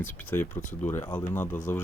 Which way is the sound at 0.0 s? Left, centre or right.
Left.